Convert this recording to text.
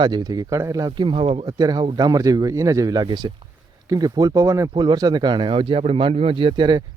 જેવી થઈ ગઈ. કડા એટલે કેમ હવા અત્યારે હાવ ડામર જેવી હોય એના જેવી લાગે છે, કેમ કે ફૂલ પવન અને ફૂલ વરસાદને કારણે હવે જે આપણી માંડવીમાં જે અત્યારે.